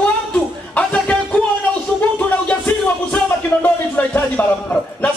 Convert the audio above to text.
Mtu atakayekuwa na uthubutu na ujasiri wa kusema Kinondoni tunahitaji barabara na